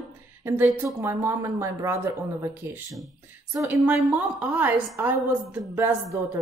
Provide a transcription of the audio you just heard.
And they took my mom and my brother on a vacation. So in my mom's eyes, I was the best daughter.